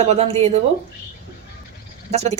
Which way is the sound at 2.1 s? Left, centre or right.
Right.